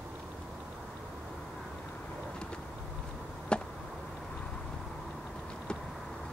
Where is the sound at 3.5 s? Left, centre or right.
Centre.